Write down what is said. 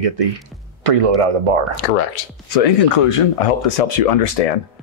Get the preload out of the bar. Correct. So in conclusion, I hope this helps you understand.